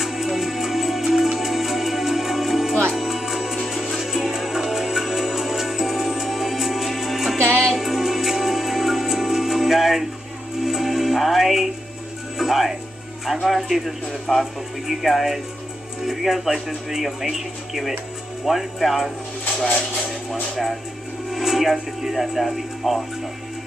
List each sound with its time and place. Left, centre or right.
0.0 s music: centre
14.3 s speech: centre
21.3 s speech: centre